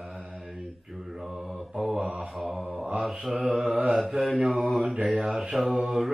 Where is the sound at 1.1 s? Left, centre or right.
Centre.